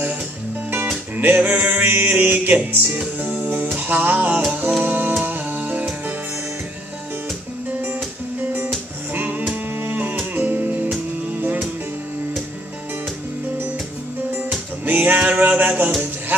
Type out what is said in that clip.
It never really get too hard. Me and Rebecca lived.